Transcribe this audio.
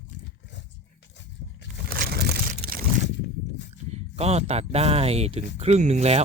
ก็ตัดได้ถึงครึ่งหนึ่งแล้ว